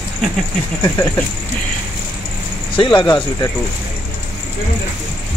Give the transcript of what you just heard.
सही लगा असु टैटू।